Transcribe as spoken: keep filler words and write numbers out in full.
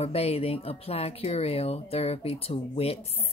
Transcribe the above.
Bathing, apply Curel therapy to wet